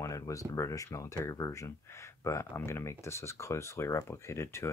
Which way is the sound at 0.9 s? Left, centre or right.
Left.